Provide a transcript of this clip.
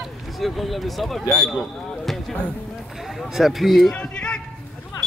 Bien, go. S'appuyer.